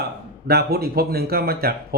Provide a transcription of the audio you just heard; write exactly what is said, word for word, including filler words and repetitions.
ดาวพุธอีกภพหนึ่งก็มาจากภ